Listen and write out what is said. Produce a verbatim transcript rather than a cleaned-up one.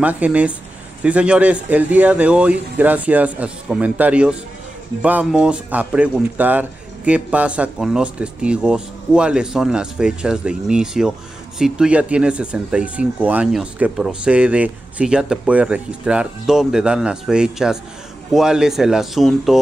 Imágenes. Sí, señores, el día de hoy, gracias a sus comentarios, vamos a preguntar qué pasa con los testigos, cuáles son las fechas de inicio, si tú ya tienes sesenta y cinco años, qué procede, si ya te puedes registrar, dónde dan las fechas, cuál es el asunto.